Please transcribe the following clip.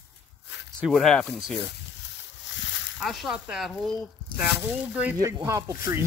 See what happens here. I shot that whole great big popple tree.